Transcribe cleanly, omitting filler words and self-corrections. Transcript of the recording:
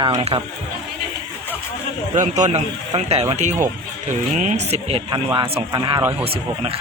นะครับ เริ่มต้นตั้งแต่วันที่ 6 ถึง 11 ธันวาคม 2566 นะ